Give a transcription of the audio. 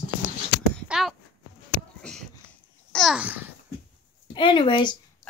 Ow. Ugh. Anyways,